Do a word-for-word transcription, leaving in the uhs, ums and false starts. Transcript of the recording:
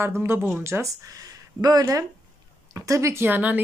Yardımda bulunacağız. Böyle tabii ki yani hani.